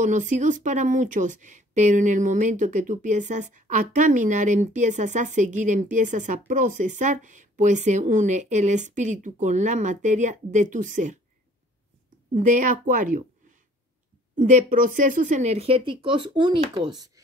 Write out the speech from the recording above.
Desconocidos para muchos, pero en el momento que tú empiezas a caminar, empiezas a seguir, empiezas a procesar, pues se une el espíritu con la materia de tu ser. De Acuario, de procesos energéticos únicos.